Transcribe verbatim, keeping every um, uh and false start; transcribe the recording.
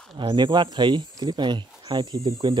À, nếu các bác thấy clip này hay thì đừng quên.